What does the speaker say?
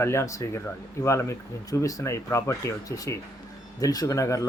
కళ్యాణ్ శ్రీగిరిరాజు. ఇవాళ మీకు నేను చూపిస్తున్న ఈ ప్రాపర్టీ వచ్చేసి దిల్సుఖ్ నగర్లో.